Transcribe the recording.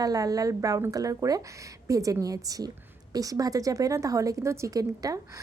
লাল লাল brown colour করে ভেজে নিয়েছি। বেশি ভাজা যাবে না, তাহলে কিন্তু চিকেনটা